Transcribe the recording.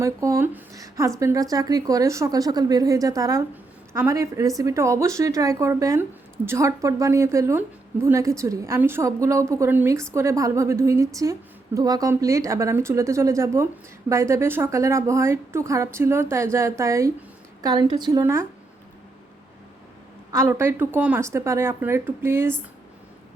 কম, হাজব্যান্ডরা চাকরি করে, সকাল সকাল বের হয়ে যায়, তারা আমার এই রেসিপিটা অবশ্যই ট্রাই করবেন। ঝটপট বানিয়ে ফেলুন ভুনা খিচুড়ি। আমি সবগুলো উপকরণ মিক্স করে ভালোভাবে ধুয়ে নিচ্ছি। ধোয়া কমপ্লিট, আবার আমি চুলাতে চলে যাব। By the way, সকালের আবহাওয়া একটু খারাপ ছিল, তাই কারেন্টও ছিল না, আলোটা একটু কম আসতে পারে, আপনারা একটু প্লিজ।